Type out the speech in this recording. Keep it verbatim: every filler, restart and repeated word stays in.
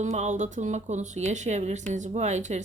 Aldatılma konusu yaşayabilirsiniz bu ay içerisinde.